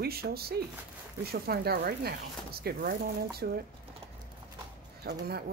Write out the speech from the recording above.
We shall see. We shall find out right now. Let's get right on into it. I will not